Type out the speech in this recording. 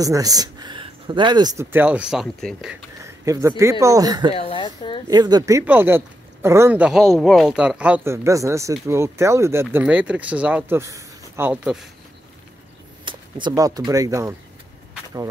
Business. That is to tell you something. If the people that run the whole world are out of business, it will tell you that the matrix is out of, it's about to break down.